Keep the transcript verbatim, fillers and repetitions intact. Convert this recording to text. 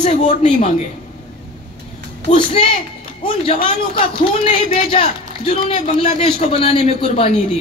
से वोट नहीं मांगे, उसने उन जवानों का खून नहीं बेचा जिन्होंने बांग्लादेश को बनाने में कुर्बानी दी।